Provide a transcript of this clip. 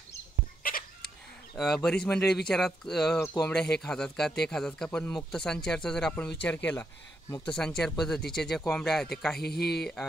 बरीच मंडळी विचारात कोंबड्या हे खातात का ते खातात का, पण मुक्त संचारचा जर आपण विचार केला, मुक्त संचार पद्धतीच्या ज्या कोंबड्या आहेत ते काहीही.